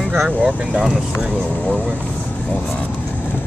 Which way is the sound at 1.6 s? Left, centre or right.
Left.